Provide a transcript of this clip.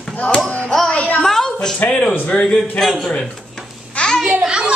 Mulch. Potatoes. Very good, Catherine.